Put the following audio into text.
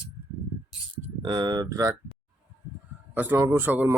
Drug. আসসালামু আলাইকুম সকল।